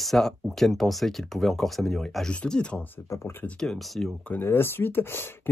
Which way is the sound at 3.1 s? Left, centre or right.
Left.